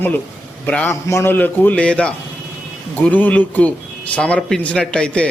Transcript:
బ్రాహ్మణులకు లేదా గురువులకు సమర్పించినట్టయితే.